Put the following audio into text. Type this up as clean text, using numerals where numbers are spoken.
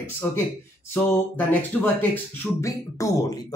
Okay, so the next vertex should be 2 only.